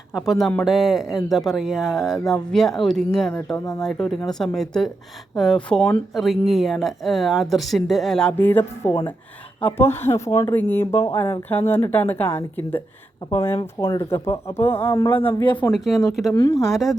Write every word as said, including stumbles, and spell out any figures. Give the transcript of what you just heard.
അപ്പോൾ നമ്മുടെ എന്താ പറയുക, നവ്യ ഒരുങ്ങുകയാണ് കേട്ടോ. നന്നായിട്ട് ഒരുങ്ങുന്ന സമയത്ത് ഫോൺ റിങ് ചെയ്യാണ്, ആദർശിന്റെ അല്ല അബിയുടെ ഫോണ്. അപ്പോൾ ഫോൺ റിങ് ചെയ്യുമ്പോൾ അനർഘ എന്ന് പറഞ്ഞിട്ടാണ് കാണിക്കുന്നത്. അപ്പോൾ അവൻ ഫോൺ എടുക്കും. അപ്പോൾ അപ്പോൾ നമ്മളെ നവ്യ ഫോണിലേക്ക് നോക്കിയിട്ട് ആരാ?